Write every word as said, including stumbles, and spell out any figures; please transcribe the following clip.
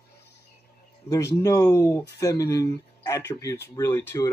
There's no feminine attributes really to it.